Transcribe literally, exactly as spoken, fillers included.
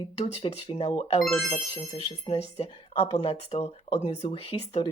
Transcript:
Do ćwierćfinału Euro dwa tysiące szesnaście, a ponadto odniósł historyczny